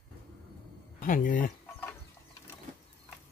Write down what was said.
Hẳn như này.